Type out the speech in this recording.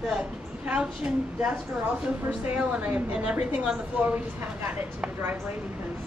The couch and desk are also for sale, and everything on the floor. We just haven't gotten it to the driveway because.